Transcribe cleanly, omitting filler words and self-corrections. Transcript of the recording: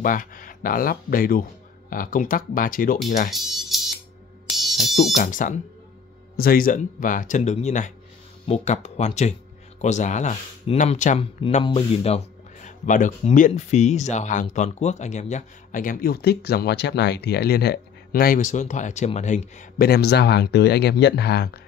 3 đã lắp đầy đủ công tắc 3 chế độ như này. Đấy, tụ cản sẵn, dây dẫn và chân đứng như này. Một cặp hoàn chỉnh có giá là 550.000 đồng và được miễn phí giao hàng toàn quốc anh em nhé. Anh em yêu thích dòng loa chép này thì hãy liên hệ ngay với số điện thoại ở trên màn hình. Bên em giao hàng tới, anh em nhận hàng.